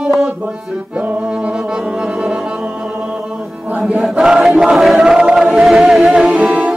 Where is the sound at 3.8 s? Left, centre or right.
Right.